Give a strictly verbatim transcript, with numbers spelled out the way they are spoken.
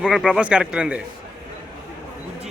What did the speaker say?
Prabhas character ఏంది?